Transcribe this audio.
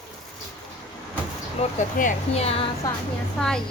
รถกระแทกเฮียซะเฮียไส้